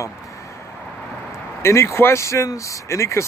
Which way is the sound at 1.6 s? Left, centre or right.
Left.